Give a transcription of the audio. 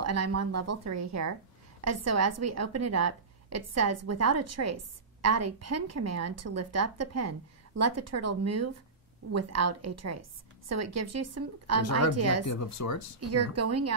And I'm on level 3 here. And so as we open it up, it says, without a trace, add a pin command to lift up the pin. Let the turtle move without a trace. So it gives you some There's our ideas. Objective of sorts. You're going